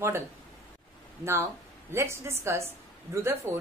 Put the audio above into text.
Model. Now let's discuss Rutherford.